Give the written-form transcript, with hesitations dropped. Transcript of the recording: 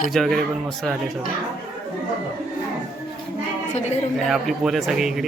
पूजा वगैरे पण मस्त झाली सगळे. सगळे. आणि आपली पोरं सगळी इकडे.